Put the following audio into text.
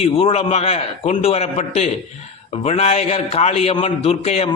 ஊர்வலமாக கொண்டு வரப்பட்டு விநாயகர், காளியம்மன், துர்க்கையம்மன்.